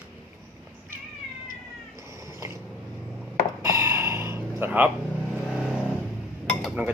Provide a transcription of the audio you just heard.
Sarap. Sarap ng.